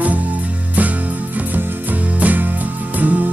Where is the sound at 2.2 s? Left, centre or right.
Right.